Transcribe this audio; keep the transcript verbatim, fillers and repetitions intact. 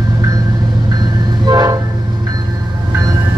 (no speech)